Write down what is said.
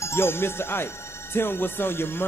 Yo, Mr. Ike, tell him what's on your mind.